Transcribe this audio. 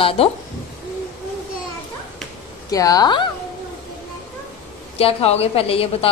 दो। क्या क्या खाओगे पहले ये बताओ।